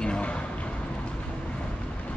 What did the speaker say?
You know.